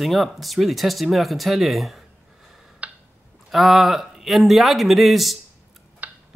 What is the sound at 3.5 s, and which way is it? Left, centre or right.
Speech, centre.